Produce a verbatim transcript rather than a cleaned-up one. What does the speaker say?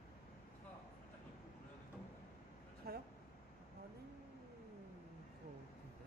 차 살짝 옆으로 돌려야 되는 거. 차요? 아닌 것 같은데.